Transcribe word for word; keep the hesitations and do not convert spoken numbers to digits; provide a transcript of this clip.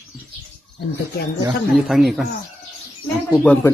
อันตะแกรง เดี๋ยวมาอยู่ทางนี้ก่อน ผู้เบิ่งเพิ่น